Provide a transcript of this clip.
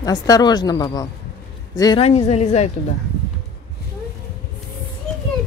Осторожно, баба. Зайра, не залезай туда.